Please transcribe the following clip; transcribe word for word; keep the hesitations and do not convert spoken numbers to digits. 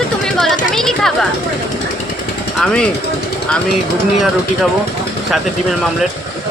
তুমি বলো, তুমি কি খাবা? আমি আমি ঘুগনি আর রুটি খাবো, সাথে ডিমের মামলেট।